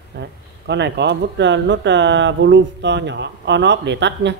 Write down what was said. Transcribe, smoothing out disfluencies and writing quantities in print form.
Đấy. Con này có nút volume to nhỏ, on off để tắt nhé.